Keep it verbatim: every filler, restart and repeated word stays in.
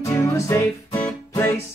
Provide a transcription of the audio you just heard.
To a safe place.